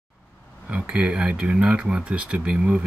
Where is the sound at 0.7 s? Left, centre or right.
Centre.